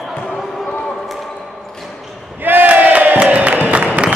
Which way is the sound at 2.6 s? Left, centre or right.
Right.